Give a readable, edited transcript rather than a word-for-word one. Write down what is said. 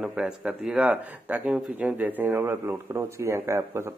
Press कर दीजिएगा ताकि मैं फ्यूचर में जैसे ही अपलोड करूँ उसकी जानकारी आपको सब।